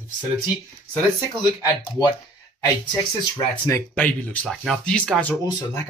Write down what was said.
Facility. So let's take a look at what a Texas Ratsnake baby looks like. Now, these guys are also, like